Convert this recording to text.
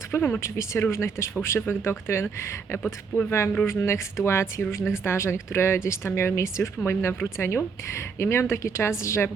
Wpływem oczywiście różnych też fałszywych doktryn, pod wpływem różnych sytuacji, różnych zdarzeń, które gdzieś tam miały miejsce już po moim nawróceniu. Ja miałam taki czas, że po